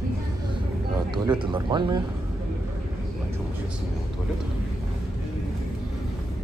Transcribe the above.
Туалеты нормальные. А что мы сейчас снимем туалет?